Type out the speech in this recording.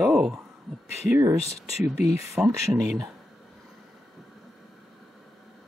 Appears to be functioning.